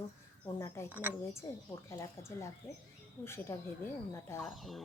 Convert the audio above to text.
ওড়নাটা এখানে রয়েছে, ওর খেলার কাজে লাগবে, ও সেটা ভেবে ওড়নাটা।